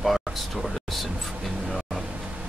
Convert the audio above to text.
box tortoise in